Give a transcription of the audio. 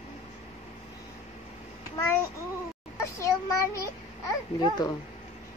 Dito.